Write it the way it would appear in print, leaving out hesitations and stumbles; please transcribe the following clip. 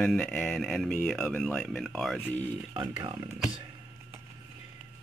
And Enemy of Enlightenment are the uncommons.